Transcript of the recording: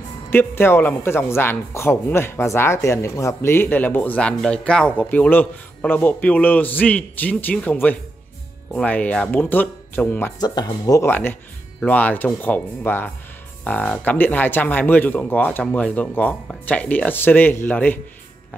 Tiếp theo là một cái dòng dàn khủng này và giá tiền thì cũng hợp lý. Đây là bộ dàn đời cao của Pioneer, đó là bộ Pioneer J990V. Bộ này 4 thớt, trông mặt rất là hầm hố các bạn nhé. Loa thì trông khủng và cắm điện 220 chúng tôi cũng có, 110 chúng tôi cũng có, chạy đĩa CD LD.